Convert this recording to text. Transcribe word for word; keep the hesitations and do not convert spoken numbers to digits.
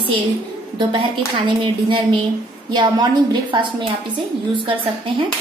इसे दोपहर के खाने में, डिनर में या मॉर्निंग ब्रेकफास्ट में आप इसे यूज कर सकते हैं।